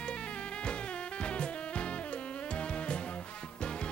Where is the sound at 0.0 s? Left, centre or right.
Left.